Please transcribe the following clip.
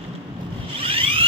(no speech)